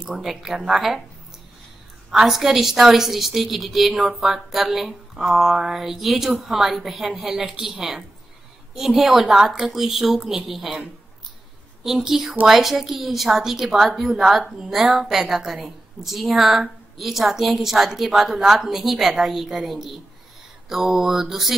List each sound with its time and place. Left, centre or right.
0.0 s a woman's voice: centre
2.0 s a woman's voice: centre